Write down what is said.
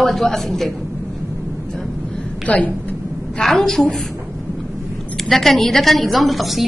توقف إنتاجه. تمام؟ طيب تعالوا نشوف ده كان إيه. ده كان example تفصيلي.